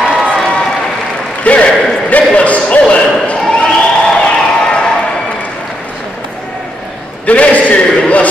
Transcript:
Derek Nicholas Olin. Dinescu.